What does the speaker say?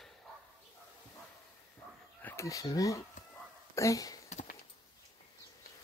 Aquí se ve. ¿Eh?